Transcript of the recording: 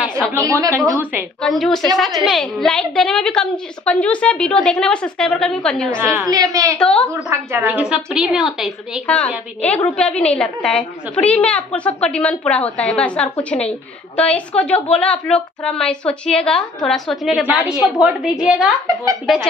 आप लोग बहुत कंजूस है। कंजूस है सच में, लाइक देने में भी कंजूस है, वीडियो देखने में सब्सक्राइबर का भी कंजूस है। इसलिए मैं तो दूर भाग जा रहा हूँ। लेकिन सब फ्री में होता है, सब एक रुपया भी नहीं, एक रुपया भी नहीं लगता है, फ्री में आपको सबका डिमांड पूरा होता है बस, और कुछ नहीं। तो इसको जो बोला आप लोग थोड़ा मैं सोचिएगा, थोड़ा सोचने के बाद इसको वोट दीजिएगा।